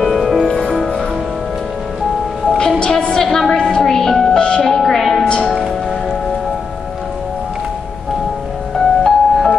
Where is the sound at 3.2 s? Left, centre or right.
Centre.